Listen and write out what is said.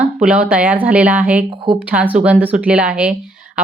पुलाव तयार झालेला आहे. खूप छान सुगंध सुटलेला आहे.